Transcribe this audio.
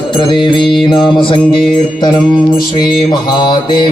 ദേവീ നാമസങ്കീർത്തനം. Shri മഹാദേവി.